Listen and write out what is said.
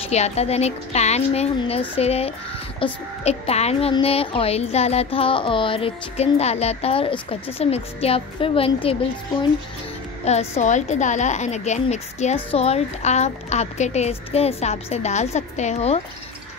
किया था। Then एक पैन में हमने ऑयल डाला था और चिकन डाला था और उसको अच्छे से मिक्स किया। फिर 1 टेबलस्पून सॉल्ट डाला and again mix किया। सॉल्ट आप आपके टेस्ट के हिसाब से डाल सकते हो।